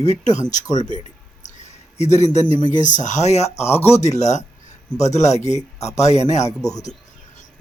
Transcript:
ದಯವಿಟ್ಟು ಹಂಚಿಕೊಳ್ಬೇಡಿ. ಇದರಿಂದ ನಿಮಗೆ ಸಹಾಯ ಆಗೋದಿಲ್ಲ, ಬದಲಾಗಿ ಅಪಾಯನೇ ಆಗಬಹುದು.